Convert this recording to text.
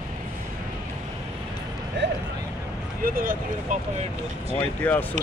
Moi etia asu.